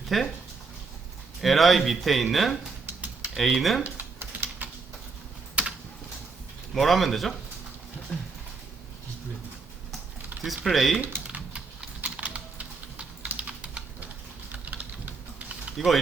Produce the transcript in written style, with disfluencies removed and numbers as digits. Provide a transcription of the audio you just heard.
밑에 li 밑에 있는 a는 뭘 하면 되죠? 디스플레이. 이거.